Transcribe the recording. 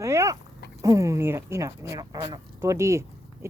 เอ้ย นี่แหละ นี่นะ นี่นะ ตัวดี